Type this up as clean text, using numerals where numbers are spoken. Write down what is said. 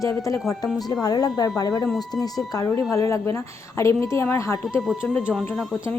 যাবে, তাহলে ঘরটা মুছলে ভালো লাগবে। আর বারে বারে মুছতে নিশ্চয়ই কারোরই ভালো লাগবে না। আর এমনিতেই আমার হাঁটুতে প্রচণ্ড যন্ত্রণা করছে, আমি।